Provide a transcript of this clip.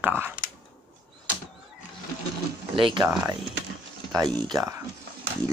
架，呢架係第二架，而。